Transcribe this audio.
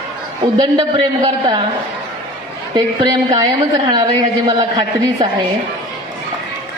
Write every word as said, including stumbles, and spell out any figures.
उदंड प्रेम करता, ते प्रेम कायमच राहणार आहे ह्याची मला खात्रीच आहे.